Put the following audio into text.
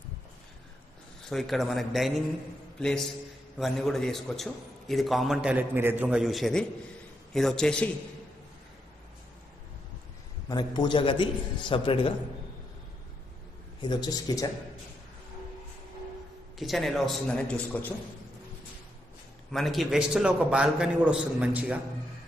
So ఇక్కడ మనకి dining place ఇవన్నీ కూడా చేసుకోవచ్చు. ఇది కామన్ టాయిలెట్ మీరు ఎదురుగా చూసేది. ఇది వచ్చేసి మనకి పూజ గది సపరేట్గా. ఇది వచ్చేసి కిచెన్. కిచెన్ ఎలా వస్తుంది అనేది చూసుకోవచ్చు. మనకి వెస్ట్లో ఒక బాల్కనీ కూడా వస్తుంది మంచిగా.